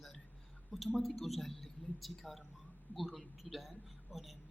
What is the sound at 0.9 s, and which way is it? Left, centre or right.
A woman's voice, centre.